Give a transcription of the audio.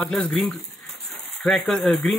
Sparklers green crackle, green.